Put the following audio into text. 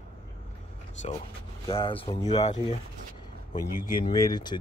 So guys, when you out here, when you getting ready to